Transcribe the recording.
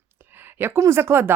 Якому закладають.